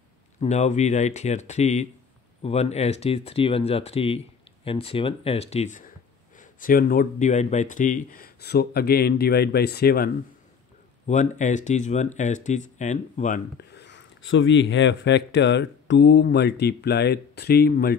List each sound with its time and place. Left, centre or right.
0.4 s speech: left